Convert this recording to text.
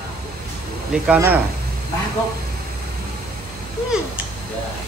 Li ko na.